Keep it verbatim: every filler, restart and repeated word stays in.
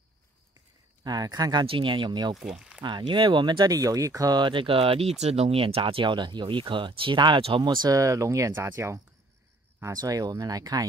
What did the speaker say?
啊，看看今年有没有果啊？因为我们这里有一颗这个荔枝龙眼杂交的，有一颗，其他的全部是龙眼杂交啊，所以我们来看。